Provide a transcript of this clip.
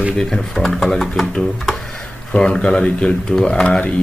এখানে font color equal to R.